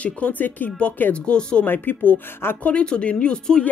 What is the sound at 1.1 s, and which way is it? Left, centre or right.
Speech, left.